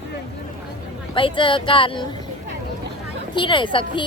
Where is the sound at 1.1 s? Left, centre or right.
Centre.